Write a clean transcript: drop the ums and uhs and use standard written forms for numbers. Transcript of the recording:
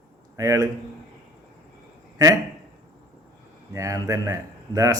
അയാൾ? ഞാൻ തന്നെ. ദാ.